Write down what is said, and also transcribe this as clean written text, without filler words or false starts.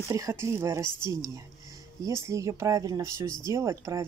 Неприхотливое растение. Если ее правильно все сделать, правильно.